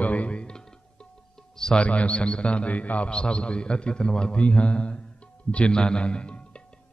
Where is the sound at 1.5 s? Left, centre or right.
Centre.